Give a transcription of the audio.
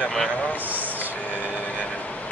At my house. Shit.